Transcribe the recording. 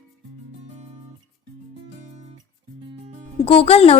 Google.